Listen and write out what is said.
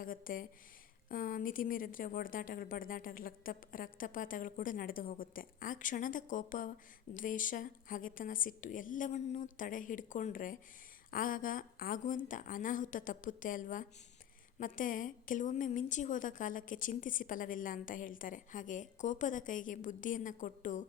ಆಗುತ್ತೆ. ಮಿತಿ ಮೀರಿದರೆ ಹೊಡೆದಾಟಗಳು, ಬಡಿದಾಟಗಳು, ರಕ್ತಪಾತಗಳು ಕೂಡ ನಡೆದು ಹೋಗುತ್ತೆ. ಆ ಕ್ಷಣದ ಕೋಪ, ದ್ವೇಷ, ಹಗೆತನ, ಸಿಟ್ಟು ಎಲ್ಲವನ್ನೂ ತಡೆ ಹಿಡ್ಕೊಂಡ್ರೆ ಆಗ ಆಗುವಂಥ ಅನಾಹುತ ತಪ್ಪುತ್ತೆ ಅಲ್ವಾ? ಮತ್ತು ಕೆಲವೊಮ್ಮೆ ಮಿಂಚಿ ಹೋದ ಕಾಲಕ್ಕೆ ಚಿಂತಿಸಿ ಫಲವಿಲ್ಲ ಅಂತ ಹೇಳ್ತಾರೆ. ಹಾಗೆ ಕೋಪದ ಕೈಗೆ ಬುದ್ಧಿಯನ್ನು ಕೊಟ್ಟು.